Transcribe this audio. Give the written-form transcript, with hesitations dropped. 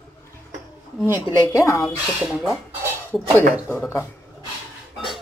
ഇനി ഇതിലേക്ക് ആവശ്യത്തിനുള്ള ഉപ്പ് ചേർത്ത് കൊടുക്കാം.